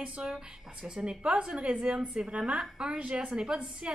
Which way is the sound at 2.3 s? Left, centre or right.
Right.